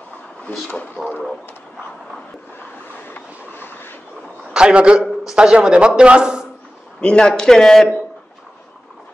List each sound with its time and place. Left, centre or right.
1.0 s speech: centre
3.1 s train: left
4.6 s speech: centre
7.0 s speech: centre